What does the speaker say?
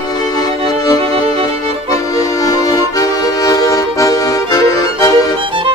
(no speech)